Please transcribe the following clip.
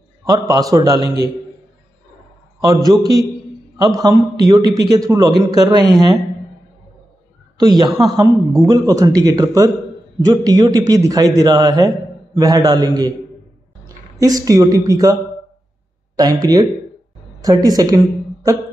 और पासवर्ड डालेंगे। और जो कि अब हम TOTP के थ्रू लॉगिन कर रहे हैं, तो यहाँ हम गूगल ऑथेंटिकेटर पर जो TOTP दिखाई दे रहा है वह डालेंगे। इस TOTP का time period 30 second तक।